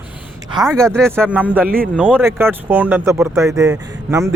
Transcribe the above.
ಹಾಗಾದರೆ sir, ನಮ್ಮದಲ್ಲಿ no records found ಅಂತ ಬರ್ತಾ ಇದೆ. ನಮ್ದು.